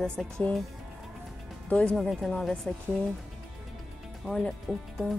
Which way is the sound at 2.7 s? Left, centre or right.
Left.